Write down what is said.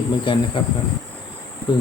เหมือนกันนะครับ